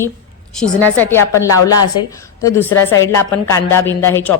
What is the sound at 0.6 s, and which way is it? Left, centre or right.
A woman's voice, centre.